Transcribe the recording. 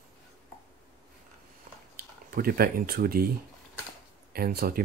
Put it back into the ends of the